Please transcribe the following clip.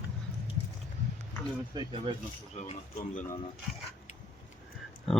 Коли висить, а видно, що вже вона втомлена на.